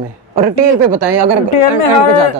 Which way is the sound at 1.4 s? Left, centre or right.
Left.